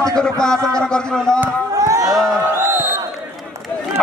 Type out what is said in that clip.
रूपमा आसन ग्रहण गरिदिनु हुन।